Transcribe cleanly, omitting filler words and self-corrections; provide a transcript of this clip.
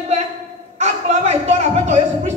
Megbe akplɔ va yi tɔ ɖe Aƒetɔ Yesu Kristo.